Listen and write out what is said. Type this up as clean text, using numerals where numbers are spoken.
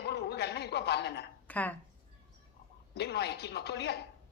บ่รู้คือกันในความฝันนั่นน่ะ ค่ะ เด็กน้อยกินหมากทุเรียน